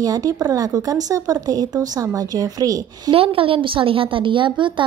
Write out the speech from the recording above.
Ya diperlakukan seperti itu sama Jeffrey. Dan kalian bisa lihat tadi ya betapa